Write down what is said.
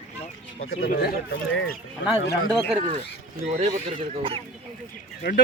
அண்ணா, இது ரெண்டு பக்கம் இருக்குது, இது ஒரே பக்கம் இருக்குது கவுரு. ரெண்டு.